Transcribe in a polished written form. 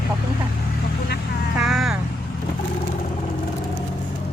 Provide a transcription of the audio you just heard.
ขอบคุณค่ะ ขอบคุณนะคะ ค่ะ